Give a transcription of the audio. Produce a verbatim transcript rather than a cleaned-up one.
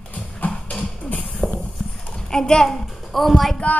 And then, oh my god.